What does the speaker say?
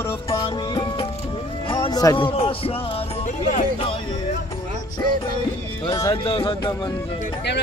Side.